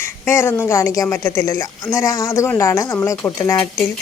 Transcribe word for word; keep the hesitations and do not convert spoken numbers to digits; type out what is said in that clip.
വേറൊന്നും കാണിക്കാൻ പറ്റത്തില്ലല്ലോ. അന്നേരം അതുകൊണ്ടാണ് നമ്മൾ കുട്ടനാട്ടിൽ.